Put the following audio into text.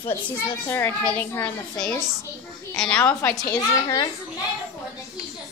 Footsies with her and hitting her in the face. And now if I taser her.